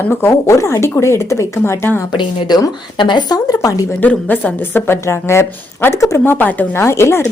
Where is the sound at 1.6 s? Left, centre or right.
Left.